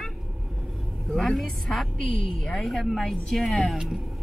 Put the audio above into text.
Mommy's happy. I have my gem.